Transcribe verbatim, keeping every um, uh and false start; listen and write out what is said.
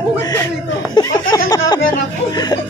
Bukat ka rito. Patay ang camera ko.